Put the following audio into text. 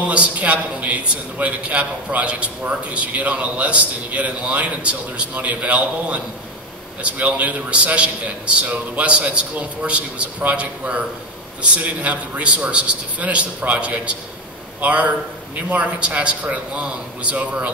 List of capital needs, and the way the capital projects work is you get on a list and you get in line until there's money available, and as we all knew, the recession hit. And so the Westside School, unfortunately, was a project where the city didn't have the resources to finish the project. Our new market tax credit loan was over